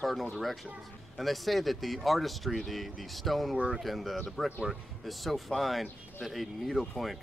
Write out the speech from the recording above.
Cardinal directions. And they say that the artistry, the stonework and the brickwork is so fine that a needlepoint